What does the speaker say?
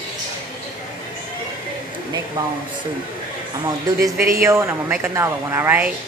Neckbone soup. I'm going to do this video and I'm going to make another one, all right?